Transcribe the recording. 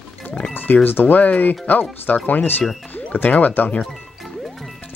And it clears the way. Oh, Star Coin is here. Good thing I went down here.